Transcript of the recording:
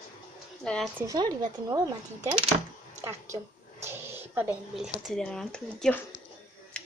Ragazzi, sono arrivate nuove matite. Cacchio. Va bene, ve li faccio vedere un altro video.